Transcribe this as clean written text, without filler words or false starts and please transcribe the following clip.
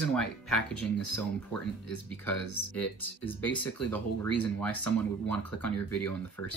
The reason why packaging is so important is because it is basically the whole reason why someone would want to click on your video in the first